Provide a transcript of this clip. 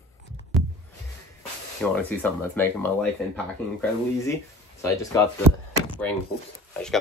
You want to see something that's making my life and packing incredibly easy? So I just got the